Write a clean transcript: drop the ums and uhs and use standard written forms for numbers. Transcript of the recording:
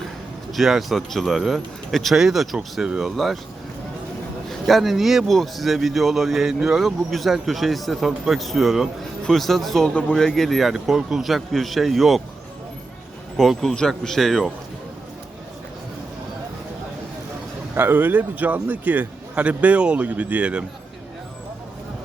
Ciğer satıcıları. Çayı da çok seviyorlar. Yani niye bu size videoları yayınlıyorum? Bu güzel köşeyi size tanıtmak istiyorum. Fırsatınız oldu buraya gelin yani korkulacak bir şey yok. Korkulacak bir şey yok. Ya öyle bir canlı ki hani Beyoğlu gibi diyelim.